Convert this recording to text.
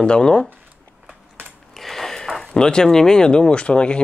Давно. Но, тем не менее, думаю, что на каких-нибудь